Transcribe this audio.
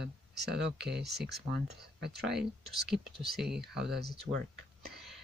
I said, okay, 6 months. I try to skip to see how does it work.